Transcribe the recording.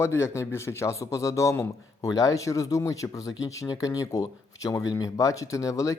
Якнайбільше часу поза домом, гуляючи, роздумуючи про закінчення канікул, в чому він міг бачити невелике.